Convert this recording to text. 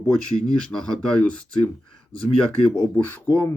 Робочий ніж, нагадаю, з м'яким обушком.